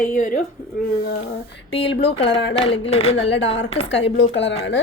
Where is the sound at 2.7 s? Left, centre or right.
Left.